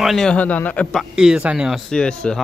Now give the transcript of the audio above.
欢迎回到113年4月10号。